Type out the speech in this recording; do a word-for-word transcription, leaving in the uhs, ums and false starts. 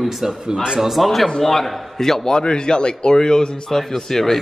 Stuff food. So as long as you have water. He's got water, he's got like Oreos and stuff. You'll see it right